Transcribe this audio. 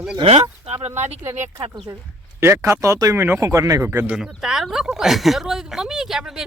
હે? તો આપણે મા દીકરાને એક ખાતું છે. એક ખાતો હતો એ મેં નોખું કરી નાખ્યું કીધું. તો તારું નોખું કરે જરૂર હોય તો મમ્મી કે આપણે બે.